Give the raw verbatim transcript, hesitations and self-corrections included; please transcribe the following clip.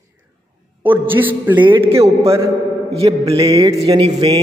और जिस प्लेट के ऊपर ये ब्लेड्स यानी वेन।